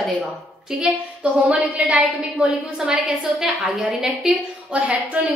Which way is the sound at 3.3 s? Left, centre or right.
Centre.